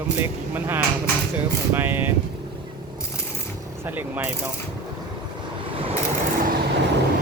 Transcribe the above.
มเหล็กอีกมันห่าง เพิ่นเสริมให้ใหม่ ซาเล้งใหม่พี่น้อง